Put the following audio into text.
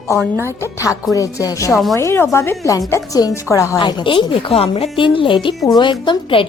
অন্য একটা ঠাকুরের জায়গা। সময়ের অভাবে প্ল্যানটা চেঞ্জ করা হয়। এই দেখো, আমরা তিন লেডি পুরো একদম।